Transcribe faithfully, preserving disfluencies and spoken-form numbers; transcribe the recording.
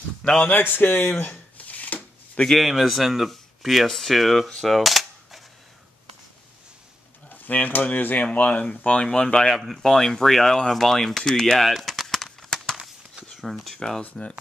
Now, next game, the game is in the P S two, so Namco Museum one, Volume one, but I have Volume three. I don't have Volume two yet. This is from two thousand.